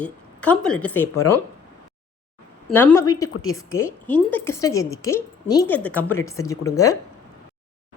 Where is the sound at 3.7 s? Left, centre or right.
Centre.